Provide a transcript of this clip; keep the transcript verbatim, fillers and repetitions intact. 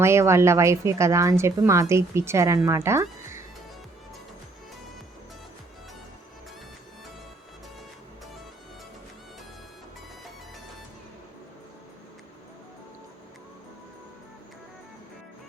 మామయ్య వాళ్ళ వైఫ్లు కదా అని చెప్పి మాతో ఇప్పించారనమాట.